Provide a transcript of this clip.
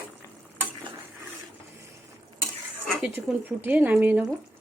কিছুক্ষণ ফুটিয়ে নামিয়ে নেব।